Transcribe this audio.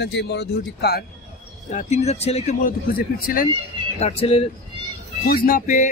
যে মরদেহটি কার, তিনি তার ছেলেকে মূলত খুঁজে ফিরছিলেন। তার ছেলের খোঁজ না পেয়ে।